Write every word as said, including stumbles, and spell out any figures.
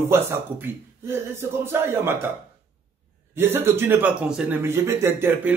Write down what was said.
Voit sa copie. C'est comme ça, Yamata. Je sais que tu n'es pas concerné, mais je vais t'interpeller.